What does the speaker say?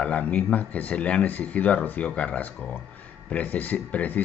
Las mismas que se le han exigido a Rocío Carrasco.